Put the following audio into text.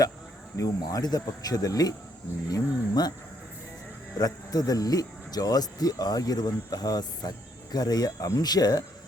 ನೀವು ಮಾಡಿದ ಪಕ್ಷದಲ್ಲಿ ನಿಮ್ಮ ರಕ್ತದಲ್ಲಿ ಜಾಸ್ತಿ ಆಗಿರುವಂತಹ ಸಕ್ಕರೆಯ ಅಂಶ.